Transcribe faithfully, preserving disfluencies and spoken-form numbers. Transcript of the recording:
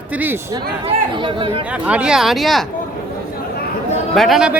তিরিশ। আড়িয়া আড়িয়া বেটা না।